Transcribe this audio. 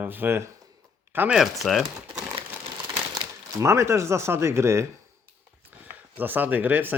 W kamerce mamy też zasady gry. Zasady gry w